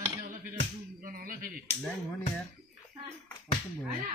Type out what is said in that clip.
ल्याङ हो नि यार। कस्तो भयो?